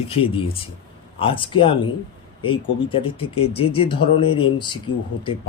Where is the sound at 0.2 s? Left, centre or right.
Centre.